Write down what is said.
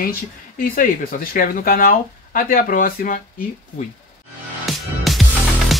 E isso aí, pessoal. Se inscreve no canal. Até a próxima e fui.